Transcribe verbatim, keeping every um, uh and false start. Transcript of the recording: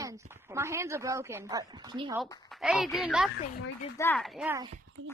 My hands are broken. Uh, can you help? Hey, you're doing that thing where you did that. Yeah.